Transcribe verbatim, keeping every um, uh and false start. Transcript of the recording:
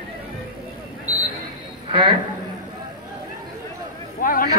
হ্যাঁ।